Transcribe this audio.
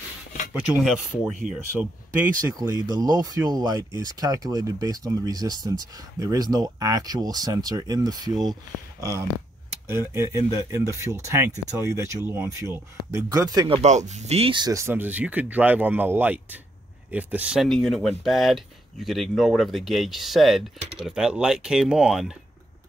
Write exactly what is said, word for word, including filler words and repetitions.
But you only have four here. So basically, the low fuel light is calculated based on the resistance. There is no actual sensor in the fuel, um, in, in the in the fuel tank to tell you that you're low on fuel. The good thing about these systems is you could drive on the light. If the sending unit went bad, you could ignore whatever the gauge said, but if that light came on,